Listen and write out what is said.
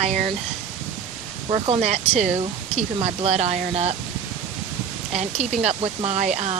Iron. Work on that too, keeping my blood iron up and keeping up with my